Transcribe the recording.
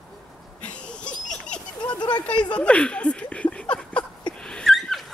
Два дурака из одной сказки.